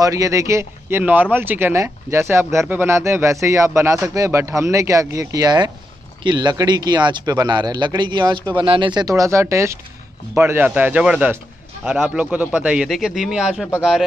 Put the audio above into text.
और ये देखिए, ये नॉर्मल चिकन है, जैसे आप घर पे बनाते हैं वैसे ही आप बना सकते हैं, बट हमने क्या किया है कि लकड़ी की आंच पे बना रहे हैं। लकड़ी की आंच पे बनाने से थोड़ा सा टेस्ट बढ़ जाता है ज़बरदस्त, और आप लोग को तो पता ही है। देखिए धीमी आंच में पका रहे।